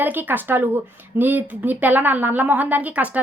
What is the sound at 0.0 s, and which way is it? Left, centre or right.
A woman's voice, right.